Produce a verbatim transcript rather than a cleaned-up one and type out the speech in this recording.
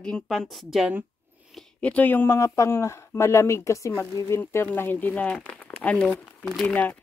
Pants dyan. Ito yung mga pang malamig kasi magwi-winter na, hindi na ano, hindi na.